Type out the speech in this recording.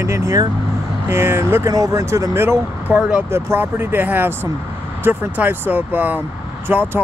In here and looking over into the middle part of the property, they have some different types of drought.